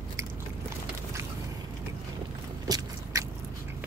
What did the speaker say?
(no speech)